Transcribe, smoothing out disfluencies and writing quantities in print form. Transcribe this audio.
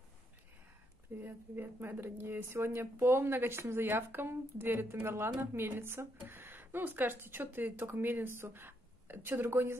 Привет, привет, мои дорогие. Сегодня по многочисленным заявкам двери Тамерлана, мельница. Ну, скажете, что ты только мельницу, что другое не